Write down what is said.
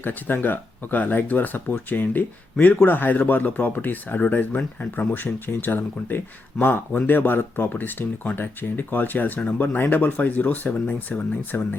ఖచ్చితంగా ఒక లైక్ ద్వారా సపోర్ట్ చేయండి. మీరు కూడా హైదరాబాద్లో properties advertisement and promotion చేయించాలనుకుంటే మా వందే భారత్ ప్రాపర్టీస్ టీమ్ని కాంటాక్ట్ చేయండి. కాల్ చేయాల్సిన నంబర్ 9550797979.